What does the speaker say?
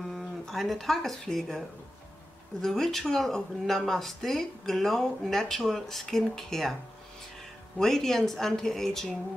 Eine Tagespflege. The Ritual of Namaste Glow Natural Skincare. Radiance Anti-Aging.